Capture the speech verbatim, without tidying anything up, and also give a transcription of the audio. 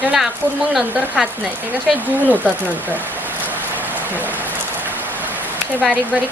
आकूर मग नंतर खात नाही, ते कसे जून होतात नंतर. असे बारीक बारीक.